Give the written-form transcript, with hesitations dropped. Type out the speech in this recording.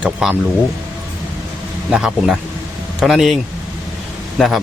กับความรู้ นะครับผมนะ เท่านั้นเอง นะครับ